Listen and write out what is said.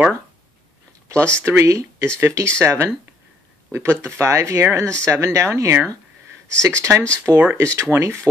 Plus 3 is 57. We put the 5 here and the 7 down here. 6 times 4 is 24.